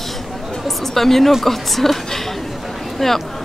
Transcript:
Es ist bei mir nur Gott. Ja.